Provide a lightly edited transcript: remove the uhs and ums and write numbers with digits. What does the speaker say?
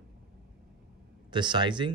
The sizing.